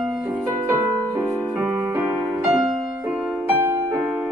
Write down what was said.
(no speech)